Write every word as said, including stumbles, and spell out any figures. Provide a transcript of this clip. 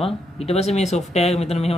ඊට පස්සේ මේ software එක මෙතන මෙහෙම.